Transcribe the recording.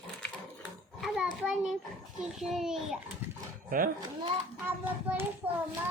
આ બાપાની ખીચડી. હે? આ બાપાની ફોનમાં.